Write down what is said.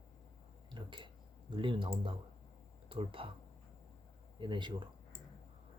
이렇게 눌리면 나온다고요. 돌파 이런 식으로.